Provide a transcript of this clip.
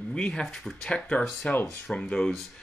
We have to protect ourselves from those